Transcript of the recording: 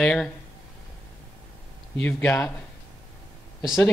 There, you've got a sitting